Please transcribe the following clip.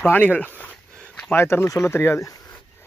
பிராணிகள் வாயை திறந்து சொல்ல தெரியாது.